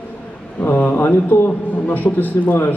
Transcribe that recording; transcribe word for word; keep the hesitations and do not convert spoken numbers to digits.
А не то, на что ты снимаешь.